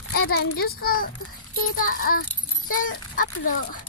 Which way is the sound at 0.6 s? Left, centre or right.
Left.